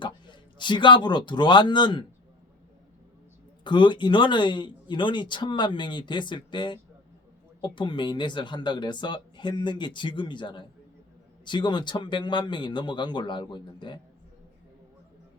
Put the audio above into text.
그러니까 지갑으로 들어왔는 그 인원이 1,000만 명이 됐을 때 open mainnet을 한다 그래서 했는 게 지금이잖아요. 지금은 1,100만 명이 넘어간 걸로 알고 있는데.